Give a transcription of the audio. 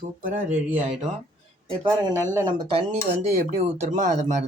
சூப்பராக ரெடி ஆகிடும். இது பாருங்கள், நல்லா நம்ம தண்ணி வந்து எப்படி ஊற்றுறோமோ அது மாதிரி.